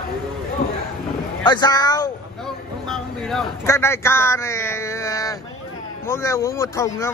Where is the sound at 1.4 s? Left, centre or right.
Centre.